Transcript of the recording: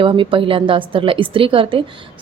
तेव्हा मी पहिल्यांदा अस्तरला इस्त्री करते.